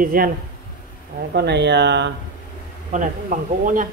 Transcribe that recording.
Gen. Đấy, con này cũng bằng gỗ nhá.